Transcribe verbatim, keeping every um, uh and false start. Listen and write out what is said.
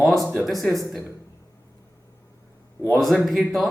Was ಜೊತೆ ಸೇರಿಸ್ತೇವೆ. Wasn't he tall?